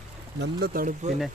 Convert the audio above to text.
നല്ല തണുപ്പ്. പിന്നെ.